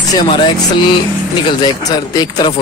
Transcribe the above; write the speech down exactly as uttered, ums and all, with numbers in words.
से हमारा एक्सल निकल जाए एक, एक तरफ।